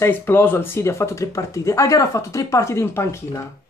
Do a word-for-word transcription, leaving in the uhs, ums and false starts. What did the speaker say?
È esploso al City, ha fatto tre partite. Aguero ha fatto tre partite in panchina.